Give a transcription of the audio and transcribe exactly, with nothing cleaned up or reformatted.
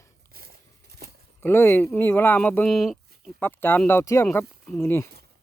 ก็เลยมีเวลามาเบิ่งปรับจานดาวเทียมครับมื้อนี้